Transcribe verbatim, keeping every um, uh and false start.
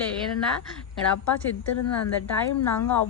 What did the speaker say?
ஏன்னா எங்களோட அப்பா செத்திருந்த அந்த டைம் நாங்கள்.